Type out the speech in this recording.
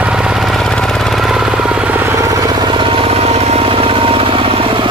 (no speech)